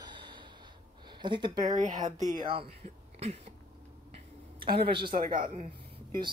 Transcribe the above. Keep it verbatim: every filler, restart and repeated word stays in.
I think the berry had the, um, I don't know if it's just that I gotten used